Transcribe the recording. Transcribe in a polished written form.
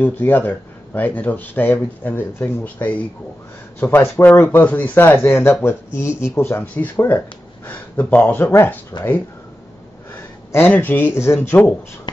With the other, right? And it'll stay, everything will stay equal. So if I square root both of these sides, they end up with E equals mc squared. The ball's at rest, right? Energy is in joules.